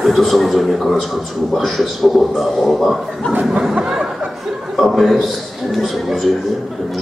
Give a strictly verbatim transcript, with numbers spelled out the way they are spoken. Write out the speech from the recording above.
Je to samozřejmě konec konců vaše svobodná volba. A my s tím samozřejmě nemůžeme.